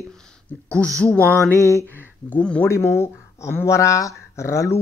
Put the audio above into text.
Kuzuwane, Modimo, Amwara, Ralu.